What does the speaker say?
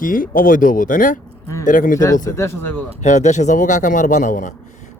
কি অবৈধ হবো, তাই না? এরকমই তো বলছে। দেশে যাবো। হ্যাঁ, দেশে যাবো, আকামা আর বানাবো না।